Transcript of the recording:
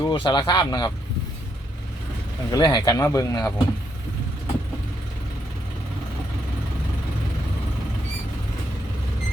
อยู่สารคามนะครับ มันก็เลยให้กันมาเบิ่งนะครับผม